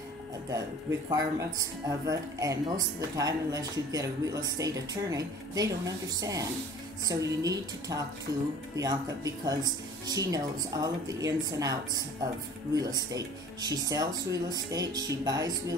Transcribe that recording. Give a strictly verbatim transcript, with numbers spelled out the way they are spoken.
The requirements of it, and most of the time, unless you get a real estate attorney, they don't understand. So you need to talk to Bianca because she knows all of the ins and outs of real estate. She sells real estate, she buys real